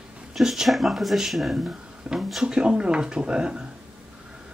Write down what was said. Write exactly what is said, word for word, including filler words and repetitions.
Just check my positioning and tuck it under a little bit.